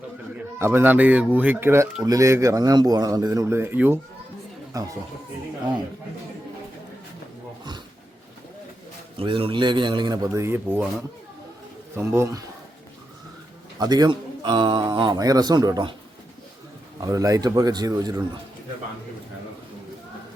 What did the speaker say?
അപ്പം എന്താണ്ട് ഈ ഗുഹയ്ക്കുടെ ഉള്ളിലേക്ക് ഇറങ്ങാൻ പോവാണ്. അതുകൊണ്ട് ഇതിനുള്ളിൽ അയ്യോ ആ സോ ആ അപ്പോൾ ഇതിനുള്ളിലേക്ക് ഞങ്ങളിങ്ങനെ പതിയെ പോവാണ്. സംഭവം അധികം ഭയങ്കര രസമുണ്ട് കേട്ടോ. അവർ ലൈറ്റപ്പൊക്കെ ചെയ്ത് വെച്ചിട്ടുണ്ട്.